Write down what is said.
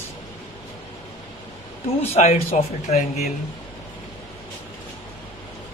Two sides of a triangle.